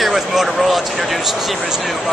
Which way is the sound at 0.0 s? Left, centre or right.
Centre.